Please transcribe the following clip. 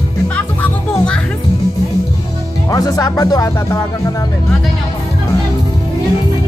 May pasok ako bukas. O, sa Sabado, tatawagan ka namin. Tawagan niyo ako.